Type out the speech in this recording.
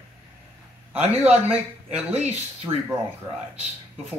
I knew I'd make at least 3 bronc rides before.